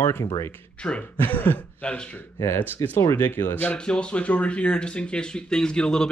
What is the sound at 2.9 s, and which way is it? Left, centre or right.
Speech, left.